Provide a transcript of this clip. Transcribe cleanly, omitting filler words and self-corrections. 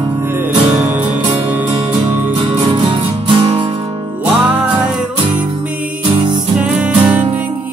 Hey, why leave me standing